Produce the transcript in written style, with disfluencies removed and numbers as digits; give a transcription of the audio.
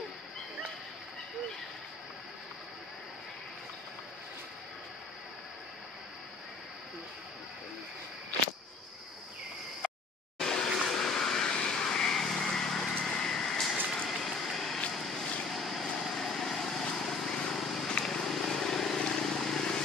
(no speech)